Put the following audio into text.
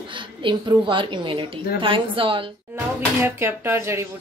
improve our immunity. Thanks all. Now we have kept our jadi.